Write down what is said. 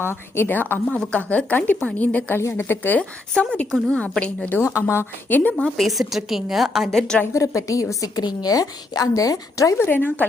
இதை அம்மாவுக்காக கண்டிப்பா நீ இந்த கல்யாணத்துக்கு சம்மதிக்கணும் அப்படின்னதும், அம்மா என்னம்மா பேசிட்டு இருக்கீங்க, அந்த டிரைவரை பற்றி யோசிக்கிறீங்க, அந்த டிரைவரை நான்